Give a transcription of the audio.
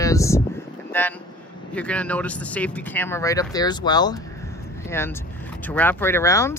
And then you're going to notice the safety camera right up there as well. And to wrap right around,